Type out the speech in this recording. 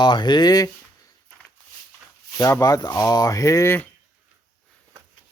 आहे, क्या बात आहे.